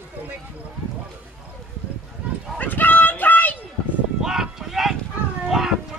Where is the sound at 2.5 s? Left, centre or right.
Left.